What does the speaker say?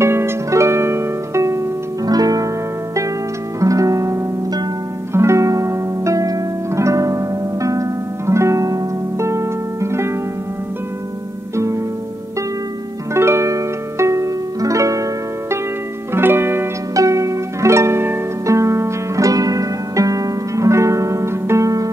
(no speech)